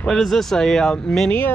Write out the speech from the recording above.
What is this, a Mini?